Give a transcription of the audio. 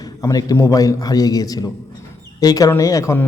আমার একটি মোবাইল হারিয়ে গিয়েছিল। এই কারণেই এখন।